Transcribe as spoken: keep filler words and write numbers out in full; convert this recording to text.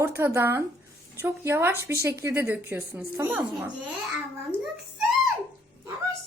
Ortadan çok yavaş bir şekilde döküyorsunuz, tamam mı? İlk önce ablam döksün. Yavaş.